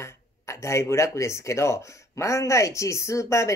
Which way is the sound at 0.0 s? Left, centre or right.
Left.